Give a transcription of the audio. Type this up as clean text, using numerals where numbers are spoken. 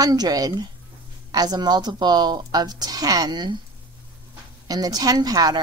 100 as a multiple of 10 in the 10 pattern.